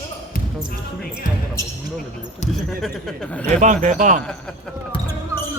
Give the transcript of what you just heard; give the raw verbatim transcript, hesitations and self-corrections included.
그럼 이제 수비 못하거나 못 넣으면 이제 욕하기. 내 방, 내 방.